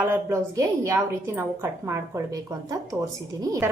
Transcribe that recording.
Collar ಬ್ಲೌಸ್ಗೆ ಯಾವ ರೀತಿ ನಾವು ಕಟ್ ಮಾಡ್ಕೊಳ್ಬೇಕು ಅಂತ ತೋರಿಸಿದ್ದೀನಿ.